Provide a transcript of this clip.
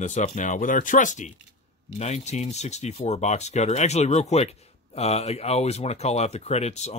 This up now with our trusty 1964 Boxcutter. Actually, real quick, I always want to call out the credits